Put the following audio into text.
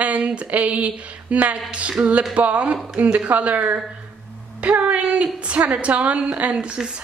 And a MAC lip balm in the color Purring Tendertone, and this is